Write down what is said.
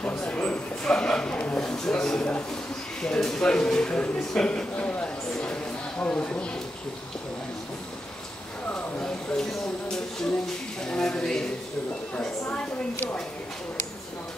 It's either enjoying it or it's putting on a